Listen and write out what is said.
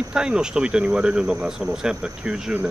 タイの人々に言われるのが、その1890年。